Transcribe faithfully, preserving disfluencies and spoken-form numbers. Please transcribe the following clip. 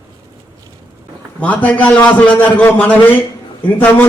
మాతంకాల వాసులందరికీ మనవి. ఇంతకుముందు.